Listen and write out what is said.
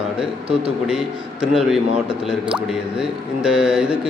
நாடு தூத்துக்குடி திருநெல்வேலி மாவட்டத்தில் இருக்கக்கூடியது. இந்த இதுக்கு.